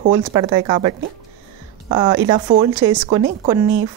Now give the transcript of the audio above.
Holes పడతాయి కాబట్టి ఇలా ఫోల్డ్ చేసుకొని కొన్ని.